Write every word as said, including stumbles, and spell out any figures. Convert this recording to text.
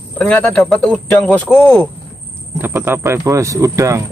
Ternyata dapat udang, bosku. Dapat apa ya, bos? Udang.